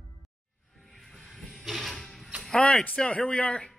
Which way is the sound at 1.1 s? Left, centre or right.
Centre.